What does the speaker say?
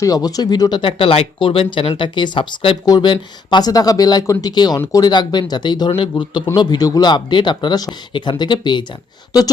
অবশ্যই ভিডিওটাতে একটা লাইক করবেন, চ্যানেলটাকে সাবস্ক্রাইব করবেন, পাশে থাকা বেল আইকনটিকে অন করে রাখবেন, যাতে এই ধরনের গুরুত্বপূর্ণ ভিডিওগুলো আপডেট আপনারা এখান থেকে পেয়ে যান। তো।